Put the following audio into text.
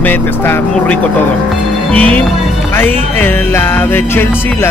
Está muy rico todo. Y ahí en la de Chelsea, la